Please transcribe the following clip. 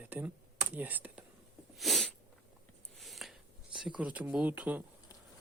Dedim. Yes dedim. Security Boot'u.